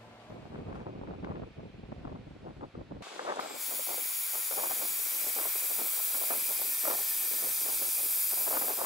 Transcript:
(no speech)